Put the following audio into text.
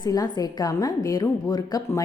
அரிசிலாம் சேர்க்காம வெறும் 1 கப்.